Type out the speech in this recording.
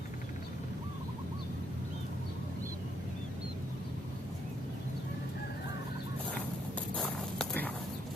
(no speech)